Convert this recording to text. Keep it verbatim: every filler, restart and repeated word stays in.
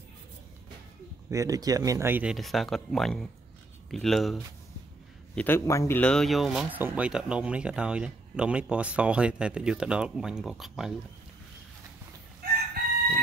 វាដូចជាអត់មានអីទេដោយសារគាត់បាញ់ពីលើនិយាយទៅបាញ់ពីលើយកហ្មងសូម្បីតែដុំនេះក៏ដោយដែរដុំនេះពណ៌សទេតែទៅយកទៅដល់បាញ់ពណ៌ខ្មៅ។